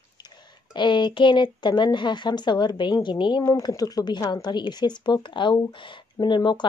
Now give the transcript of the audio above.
كانت تمنها 45 جنيه. ممكن تطلبيها عن طريق الفيسبوك أو من الموقع.